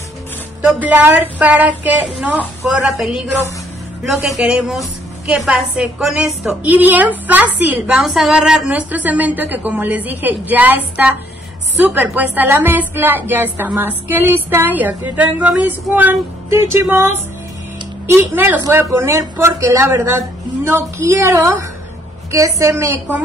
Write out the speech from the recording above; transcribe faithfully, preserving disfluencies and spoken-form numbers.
doblar para que no corra peligro lo que queremos que pase con esto. Y bien fácil, vamos a agarrar nuestro cemento que, como les dije, ya está súper puesta la mezcla, ya está más que lista. Y aquí tengo mis guantísimos y me los voy a poner porque la verdad no quiero que se me...